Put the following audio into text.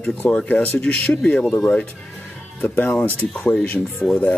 Hydrochloric acid, you should be able to write the balanced equation for that.